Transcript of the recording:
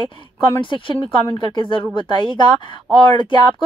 Comment section में comment करके ज़रूर बताइएगा। और क्या आपको